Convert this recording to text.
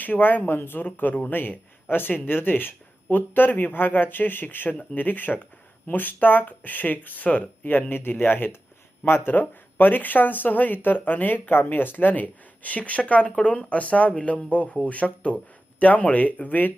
शिवाय मंजूर करू नये, असे निर्देश उत्तर विभागाचे शिक्षण निरीक्षक मुश्ताक शेख सर यांनी दिले आहेत. मात्र परीक्षांसह इतर अनेक कामे असल्याने शिक्षकांकडून असा विलंब होऊ शकतो, त्यामुळे.